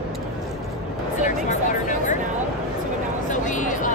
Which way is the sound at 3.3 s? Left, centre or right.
Left.